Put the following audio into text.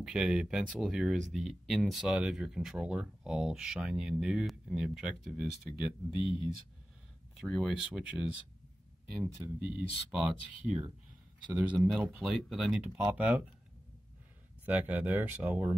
Okay, Pencil, here is the inside of your controller, all shiny and new, and the objective is to get these three-way switches into these spots here. So there's a metal plate that I need to pop out. It's that guy there, so I will